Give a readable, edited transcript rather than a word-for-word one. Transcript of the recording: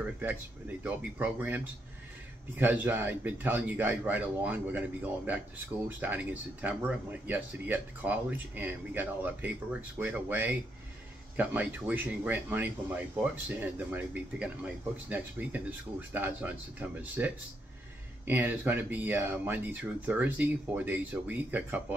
Effects and Adobe programs. Because I've been telling you guys right along, we're going to be going back to school starting in September. I went yesterday at the college and we got all our paperwork squared away. Got my tuition grant money for my books, and I'm going to be picking up my books next week, and the school starts on September 6th. And it's going to be Monday through Thursday, 4 days a week, a couple